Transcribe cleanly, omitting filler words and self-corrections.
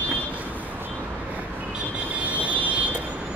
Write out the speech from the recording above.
(no speech)